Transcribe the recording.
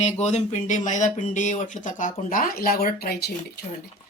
గోధుమ పిండి, మైదా పిండి వాటితో కాకుండా ఇలా కూడా ట్రై చేయండి. చూడండి.